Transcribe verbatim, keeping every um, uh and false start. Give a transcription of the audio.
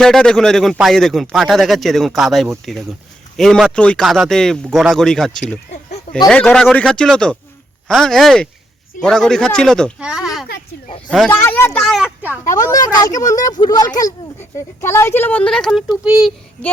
এটা দেখুন, এই দেখুন পায়ে দেখুন, পাটা দেখাচ্ছে, দেখুন কাদায় ভর্তি, দেখুন এই মাত্র ওই কাদাতে গড়াগড়ি খাচ্ছিল। এই গড়াগড়ি খাচ্ছিল তো, হ্যাঁ এই গড়াগড়ি খাচ্ছিল তো, হ্যাঁ। বন্ধুরা, কালকে বন্ধুরা ফুটবল খেল খেলা হয়েছিল বন্ধুরা, এখানে টুপি।